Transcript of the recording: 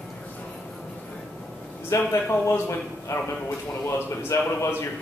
Is that what that call was when, I don't remember which one it was, but is that what it was? You're